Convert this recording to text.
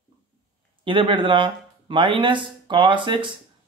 இதை எப்படி எழுதலாம்? Minus cos x.